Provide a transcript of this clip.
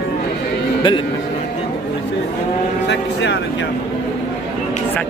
8,5 kam.